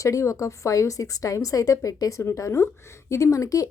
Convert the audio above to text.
ఒక 5-6 టైమ్స్ అయితే పెట్టేసి ఉంటాను. ఇది మనకి.